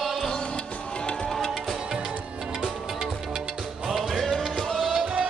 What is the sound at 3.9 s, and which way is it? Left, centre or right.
Music, centre.